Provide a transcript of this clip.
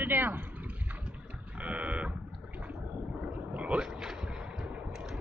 It down. Hold it.